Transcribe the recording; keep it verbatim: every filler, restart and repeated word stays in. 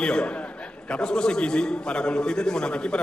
Καθώς προσεγγίζει, παρακολουθείτε τη μοναδική.